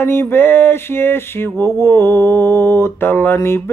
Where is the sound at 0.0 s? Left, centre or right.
Left.